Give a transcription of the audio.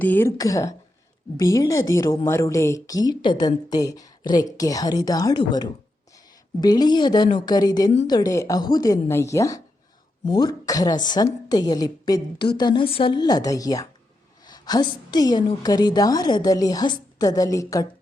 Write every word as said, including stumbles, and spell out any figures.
ದೀರ್ಘ ಬೀಳದಿರು ಮರುಳೆ ಕೀಟದಂತೆ ರೆಕ್ಕೆ ಹರಿದಾಡುವರು. ಬಿಳಿಯದನು ಕರಿದೆಂದೊಡೆ ಅಹುದೆನ್ನಯ್ಯ, ಮೂರ್ಖರ ಸಂತೆಯಲಿ ಪೆದ್ದುತನ ಸಲ್ಲದಯ್ಯ. ಹಸ್ತಿಯನು ಕರಿದಾರದಲ್ಲಿ ಹಸ್ತದಲ್ಲಿ ಕಟ್ಟು.